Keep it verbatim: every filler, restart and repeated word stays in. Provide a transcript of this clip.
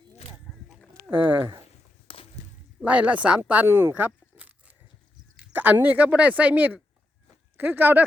เออ ไร่ละสามตันครับ อันนี้ก็ไม่ได้ใส่มีด คือเก่าเด้อ